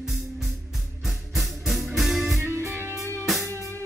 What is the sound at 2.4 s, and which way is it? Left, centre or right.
Music, right.